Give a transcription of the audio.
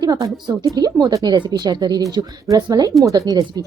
બાપાનું સૌથી પ્રિય મોદકની રેસીપી શેર કરી રહી છું, રસમલાઈ મોદકની રેસીપી.